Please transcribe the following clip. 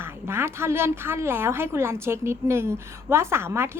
นะ ถ้าเลื่อนขั้นแล้วให้คุณรันเช็คนิดนึง ว่าสามารถที่